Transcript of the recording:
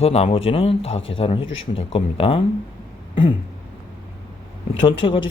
나머지는 다 계산을 해주시면 될 겁니다. 전체 가지.